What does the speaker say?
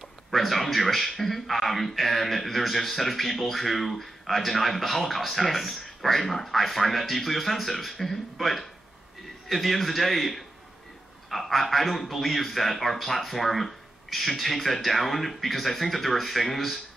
Right, so I'm Jewish, and there's a set of people who deny that the Holocaust happened, right? I find that deeply offensive. But at the end of the day, I don't believe that our platform should take that down, because I think that there are things